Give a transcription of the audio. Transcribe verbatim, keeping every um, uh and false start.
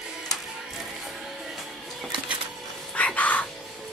Marble.